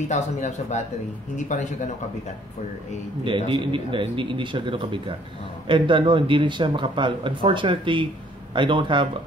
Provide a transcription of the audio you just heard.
3,000 mAh sa battery, hindi pa rin siya ganun kabigat for a Hindi siya gano'n kabigat. Oo. And ano, hindi rin siya makapal. Unfortunately, I don't have